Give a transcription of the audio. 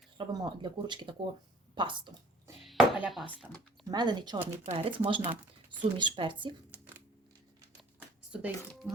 Робимо для курочки таку пасту. Аля паста. Мелений чорний перець, можна суміш перців. Сюди.